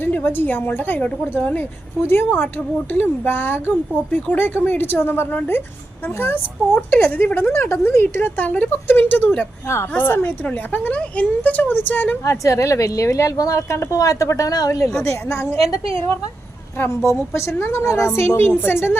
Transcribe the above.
രൂപ ജിയാമോളുടെ കയ്യിലോട്ട് കൊടുത്തതാണ്. പുതിയ വാട്ടർ ബോട്ടിലും ബാഗും പോപ്പിക്കൂടെയൊക്കെ മേടിച്ചോന്ന് പറഞ്ഞുകൊണ്ട് നമുക്ക് ആ സ്പോട്ടിൽ, അതായത് ഇവിടെ നിന്ന് നടന്ന് വീട്ടിലെത്താനുള്ള ഒരു 10 മിനിറ്റ് ദൂരം ആ സമയത്തിനുള്ളിൽ. അപ്പൊ അങ്ങനെ എന്ത് ചോദിച്ചാലും ചെറിയ വലിയ വലിയ അത്ഭുതം നടക്കാണ്ട് ഇപ്പൊ വാഴ്ത്തപ്പെട്ടവനാവില്ലല്ലോ. അതെ. എന്താ പേര് പറഞ്ഞ? റംബോ മുത്തച്ഛൻ എന്നാണ് നമ്മളെ സെയിന്റ് വിൻസെന്റ്.